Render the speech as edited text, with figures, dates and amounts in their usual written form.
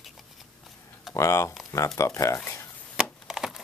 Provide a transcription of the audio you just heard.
Well, not the pack.